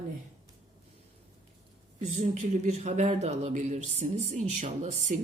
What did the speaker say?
Üzüntülü bir haber de alabilirsiniz. İnşallah.